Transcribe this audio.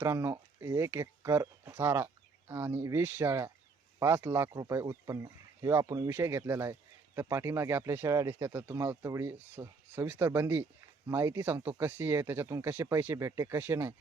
मित्रांनो, 1 एकर चारा आणि 20 शेळ्या, 5 लाख रुपये उत्पन्न, हे आपण विषय घेतलेला आहे. तर पाठीमागे आपल्या शेळ्या दिसतात, तर तुम्हाला तेवढी सविस्तर बंदी माहिती सांगतो, कशी आहे, त्याच्यातून कसे पैसे भेटते, कसे नाही.